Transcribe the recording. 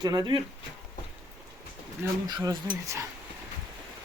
На двір. Для лучше роздивитися.